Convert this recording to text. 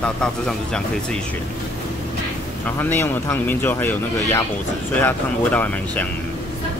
大致上是这样，可以自己选。然后它内用的汤里面就还有那个鸭脖子，所以它汤的味道还蛮香的。